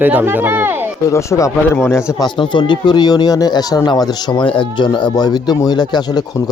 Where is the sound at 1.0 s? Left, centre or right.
Left.